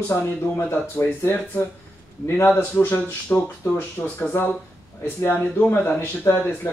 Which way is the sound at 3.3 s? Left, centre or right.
Left.